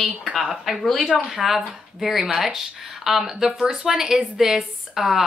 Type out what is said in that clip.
Makeup. I really don't have very much. The first one is this